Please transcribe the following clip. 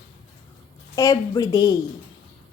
Every day.